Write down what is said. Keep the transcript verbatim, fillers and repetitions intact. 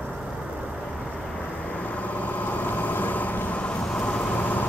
(no speech)